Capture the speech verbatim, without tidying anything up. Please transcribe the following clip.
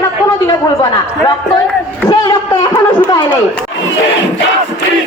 কোনোদিনও ভুলবো না। রক্ত, সেই রক্ত এখনো শুকায় নেই।